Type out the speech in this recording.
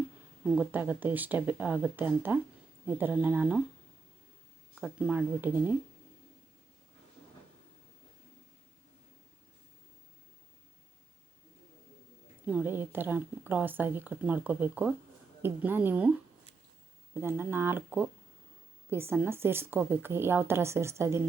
ನಿಮ್ಗೆ ಗೊತ್ತಾಗುತ್ತೆ ಇಷ್ಟೇ ಆಗುತ್ತೆ ಅಂತ. ಈ ಥರನೇ ನಾನು ಕಟ್ ಮಾಡಿಬಿಟ್ಟಿದ್ದೀನಿ. ನೋಡಿ, ಈ ಥರ ಕ್ರಾಸಾಗಿ ಕಟ್ ಮಾಡ್ಕೋಬೇಕು. ಇದನ್ನ ನೀವು ಇದನ್ನು 4 ಪೀಸನ್ನು ಸೇರಿಸ್ಕೋಬೇಕು. ಯಾವ ಥರ ಸೇರಿಸ್ತಾ ಇದ್ದೀನಿ.